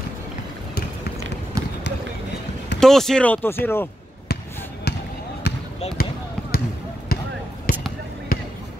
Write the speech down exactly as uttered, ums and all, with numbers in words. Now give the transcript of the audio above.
Two zero, two zero.